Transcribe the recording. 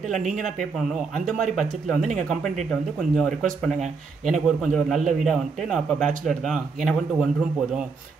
இல்லை நீங்கள் தான் பே பண்ணணும். அந்த மாதிரி பட்சத்தில் வந்து நீங்கள் கம்பெனிகிட்ட வந்து கொஞ்சம் ரிக்வஸ்ட் பண்ணுங்கள். எனக்கு ஒரு கொஞ்சம் ஒரு நல்ல வீடாக வந்துட்டு, நான் இப்போ பேச்சுலர் தான், எனக்கு வந்துட்டு ஒன் ரூம் போதும்.